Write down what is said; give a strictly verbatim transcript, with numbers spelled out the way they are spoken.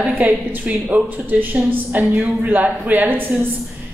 Navigate between old traditions and new realities.